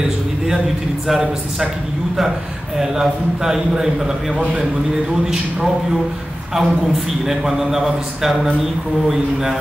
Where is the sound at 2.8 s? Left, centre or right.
Centre.